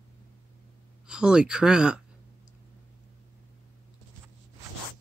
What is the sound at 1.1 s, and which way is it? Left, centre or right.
Speech, centre.